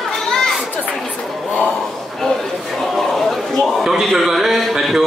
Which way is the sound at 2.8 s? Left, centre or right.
Centre.